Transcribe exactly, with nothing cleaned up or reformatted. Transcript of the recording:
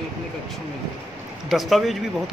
अपने कक्षों में। दस्तावेज भी बहुत।